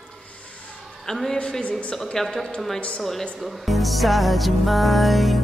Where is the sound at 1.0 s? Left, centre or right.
Centre.